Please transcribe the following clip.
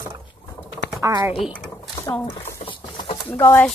Alright, so let me go ahead.